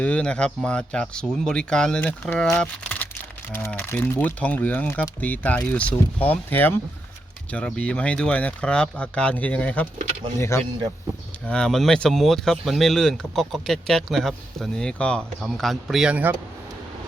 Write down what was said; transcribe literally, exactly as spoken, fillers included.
ซื้อนะครับมาจากศูนย์บริการเลยนะครับ อ่าเป็นบูธทองเหลืองครับตีตาอีซูซุพร้อมแถม จระบีมาให้ด้วยนะครับ อาการคือยังไงครับ มัน นี่ครับ เป็นแบบ อ่ามันไม่ smooth ครับมันไม่ลื่นครับก๊อกก๊อกแก๊กแก๊กนะครับตอนนี้ก็ทำการเปลี่ยนครับ